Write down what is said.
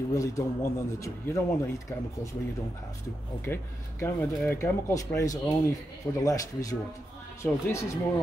You really don't want on the tree. You don't want to eat chemicals when you don't have to, okay? Chemical sprays are only for the last resort. So this is more.